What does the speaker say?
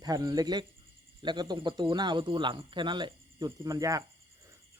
แผ่นเล็กๆ แล้วก็ตรงประตูหน้าประตูหลังแค่นั้นแหละ จุดที่มันยาก